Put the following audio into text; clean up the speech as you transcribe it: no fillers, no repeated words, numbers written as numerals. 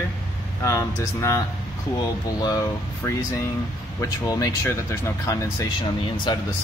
Does not cool below freezing, which will make sure that there's no condensation on the inside of the